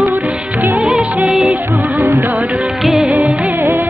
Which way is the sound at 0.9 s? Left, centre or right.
Centre.